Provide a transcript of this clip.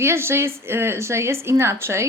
Wiesz, że jest inaczej.